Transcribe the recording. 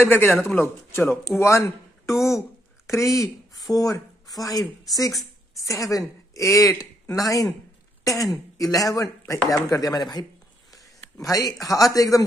करके जाना तुम लोग। चलो 1 2 3 4 5 6 7 8 9 10 11, 11 कर दिया मैंने भाई। भाई हाथ एकदम।